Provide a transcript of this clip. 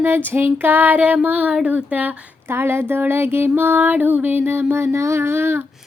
ಝೇಂಕಾರ ಮಾಡುತ್ತ ತಾಳದೊಳಗೆ ಮಾಡುವೆ ನಮನ.